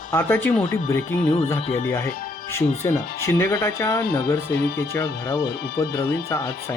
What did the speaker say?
आताची मोठी breaking news हाती आली आहे. शिवसेना शिंदे गटाच्या नगरसेविकेच्या घरावर उपद्रवींचा आज.